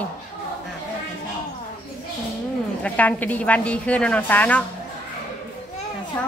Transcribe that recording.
ອາບແລ້ວແຕ່ເຊົ້າ. ອາການກໍດີວັນດີຄືນເນາະນ້ອງສາເນາະ. ກະເຊົ